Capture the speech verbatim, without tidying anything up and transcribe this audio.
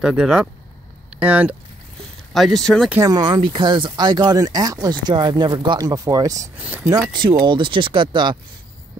Dug it up, and I just turned the camera on because I got an Atlas jar I've never gotten before. It's not too old. It's just got the